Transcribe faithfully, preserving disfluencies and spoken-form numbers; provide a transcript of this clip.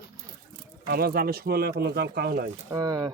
আমার জালের সমান এখনো জাল কাউ নাই। হ্যাঁ।